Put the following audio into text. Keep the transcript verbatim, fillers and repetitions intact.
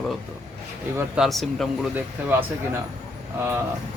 হতো। এবার তার সিমটমগুলো দেখতে হবে আছে কি না।